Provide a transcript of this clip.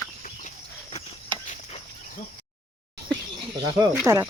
রাখো। দাঁড়াও।